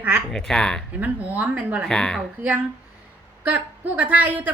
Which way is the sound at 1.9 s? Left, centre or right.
Centre.